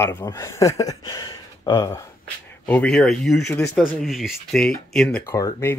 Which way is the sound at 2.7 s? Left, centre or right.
Centre.